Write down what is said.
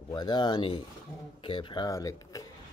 وذاني كيف حالك؟